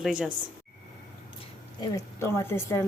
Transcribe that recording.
Hazırlayacağız. Evet, domateslerin.